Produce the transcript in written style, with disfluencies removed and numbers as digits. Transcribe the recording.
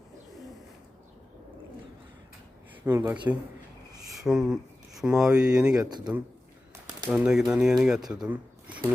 Şuradaki şu maviyi yeni getirdim. Önde gideni yeni getirdim. Şunu.